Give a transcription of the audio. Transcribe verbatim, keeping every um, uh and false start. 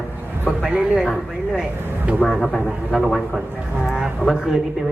ฝึกไปเรื่อยๆฝึกไปเรื่อย เดี๋ยวมาครับไปไปรับรางวัลก่อน ๆนะครับ เมื่อคืนนี้เป็น